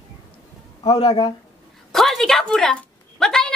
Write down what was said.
और आगा? खोल दी क्या पूरा बताई।